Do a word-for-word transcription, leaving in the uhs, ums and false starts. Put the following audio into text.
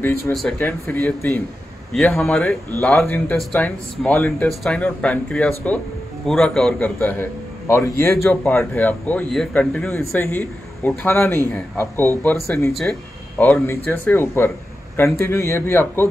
बीच में सेकेंड, फिर ये तीन। ये हमारे large intestine, small intestine और पैनक्रियास को पूरा कवर करता है। और ये जो पार्ट है आपको ये कंटिन्यू इसे ही उठाना नहीं है, आपको ऊपर से नीचे और नीचे से ऊपर कंटिन्यू ये भी आपको।